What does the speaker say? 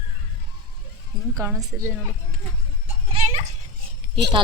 ಹೆಂಗೆ ಕಾಣಿಸ್ತಿದೆ ನೋಡು. ಈ.